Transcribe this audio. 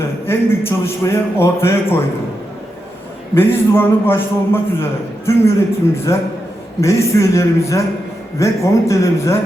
En büyük çalışmayı ortaya koydu. Meclis divanı başta olmak üzere tüm yönetimimize, meclis üyelerimize ve komitelerimize.